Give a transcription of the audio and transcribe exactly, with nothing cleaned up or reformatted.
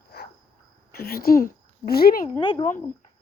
Düzü değil. Düzü miydi? Neydi lan bu?